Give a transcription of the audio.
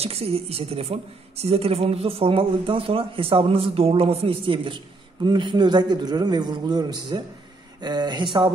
Açık ise telefon, size telefonunuzu formatladıktan sonra hesabınızı doğrulamasını isteyebilir. Bunun üstünde özellikle duruyorum ve vurguluyorum size. Hesabı.